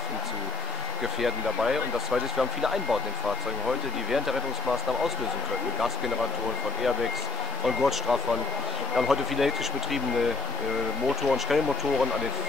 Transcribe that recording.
Zu gefährden dabei. Und das Zweite ist, wir haben viele Einbauten in Fahrzeugen heute, die während der Rettungsmaßnahmen auslösen können. Gasgeneratoren von Airbags, von Gurtstraffern. Wir haben heute viele elektrisch betriebene Motoren, Schnellmotoren an den